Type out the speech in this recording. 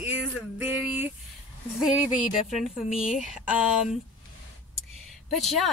Is very, very, very different for me. But yeah,